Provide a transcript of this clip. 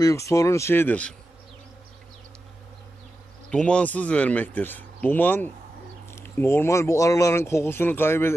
Büyük sorun şeydir. Dumansız vermektir. Duman normal bu arıların kokusunu.